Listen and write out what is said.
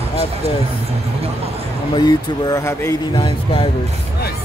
F this. I'm a YouTuber. I have 89 subscribers. Nice.